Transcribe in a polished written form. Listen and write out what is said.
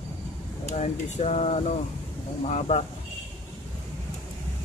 Para hindi siya ano, mahaba.